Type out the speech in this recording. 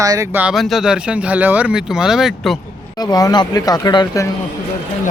Direct बाबांचं दर्शन झाल्यावर मी तुम्हाला भेटतो. भावना, आपली काकड आरती आणि मस्त दर्शन.